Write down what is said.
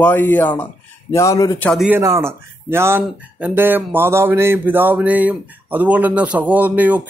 ാണ്, ഞാനൊരു ചതിയനാണ്, ഞാൻ എന്റെ മാതാവിനെയും പിതാവിനെയും അതുപോലെ തന്നെ സഹോദരനെയും ഒക്കെ.